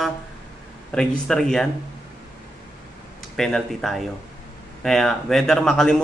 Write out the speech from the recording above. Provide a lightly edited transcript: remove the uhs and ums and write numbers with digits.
Na-register yan, penalty tayo. Kaya whether makalimutan